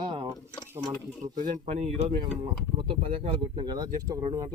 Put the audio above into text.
So మనకి ఇప్పుడు present పని ఈరోజు మేము మొత్తం 10 ఎకరాలు కొట్టినాం కదా, జస్ట్ ఒక 2 గంటలు.